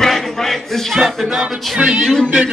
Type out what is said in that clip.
It's trapping, I'm a tree, you niggas.